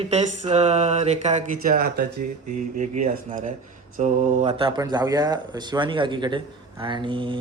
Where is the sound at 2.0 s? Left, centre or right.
Right.